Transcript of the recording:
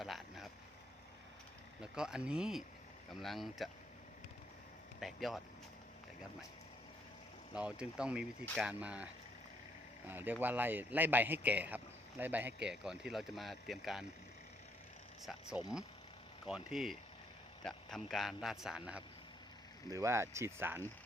ลาดนะครับ แล้วก็อันนี้กำลังจะ แตกยอด ใหม่ เราจึงต้องมีวิธีการมา เรียกว่าไล่ใบให้แก่ครับ ไล่ใบให้แก่ก่อนที่เราจะมาเตรียมการ สะสม ก่อนที่ จะทำการราดสารนะครับ หรือว่าฉีดสาร